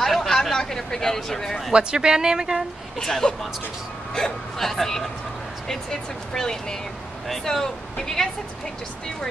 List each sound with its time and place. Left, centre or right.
0.0 s a sound: centre
1.7 s speech: right
3.0 s speech: centre